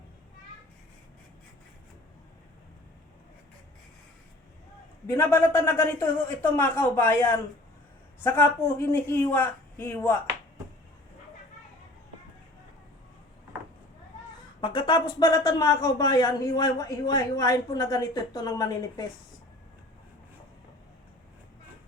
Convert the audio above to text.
Binabalatan na ganito ito mga kaubayan. Saka po hinihiwa-hiwa. Pagkatapos balatan mga kaubayan, hiwa-hiwain po na ganito ito ng maninipis.